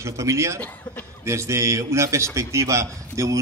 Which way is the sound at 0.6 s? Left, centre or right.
Left.